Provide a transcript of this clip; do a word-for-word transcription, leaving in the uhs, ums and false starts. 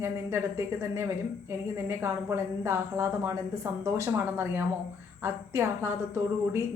ഞാൻ നിന്റെ അടുത്തേക്ക് തന്നെ വരും. എനിക്ക് നിന്നെ കാണുമ്പോൾ എന്ത് ആഹ്ലാദമാണ്, എന്ത് സന്തോഷമാണെന്നറിയാമോ? അത്യാഹ്ലാദത്തോടു കൂടി.